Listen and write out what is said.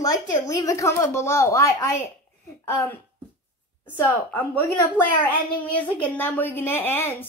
Liked it, leave a comment below. So we're gonna play our ending music and then we're gonna end.